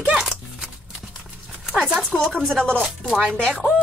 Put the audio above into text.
Get. All right, so that's cool. Comes in a little blind bag. Oh,